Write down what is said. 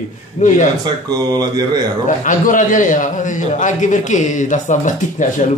Noi un sacco la diarrea, no? Ancora diarrea, anche perché da stamattina c'è.